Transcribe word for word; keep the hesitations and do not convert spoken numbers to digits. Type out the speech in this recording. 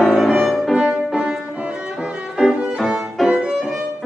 (no speech)